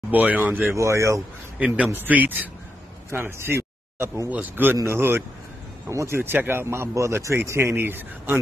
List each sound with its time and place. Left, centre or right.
0.1 s speech: right
0.7 s speech: right
2.0 s speech: right
3.1 s speech: right
4.3 s speech: right
4.8 s a man's voice: right